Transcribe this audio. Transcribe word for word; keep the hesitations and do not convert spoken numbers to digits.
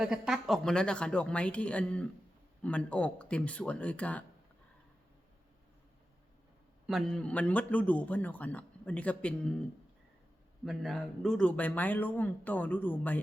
เอื้อยก็ตัดออกหมดแล้วนะคะดอกไม้ที่อันมันออกเต็มสวนเอื้อยก็ มันมันหมดฤดูเพิ่นเนาะค่ะเนาะอันนี้ก็เป็น มันฤดูใบไม้ร่วงต่อฤดูใบ